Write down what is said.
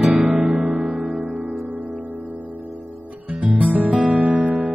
(no speech)